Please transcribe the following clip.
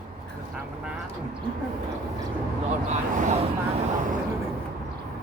เดินทางมานาน นอนมา นอนมาเรา